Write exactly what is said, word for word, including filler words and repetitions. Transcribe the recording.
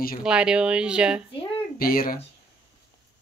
Laranja. Pera.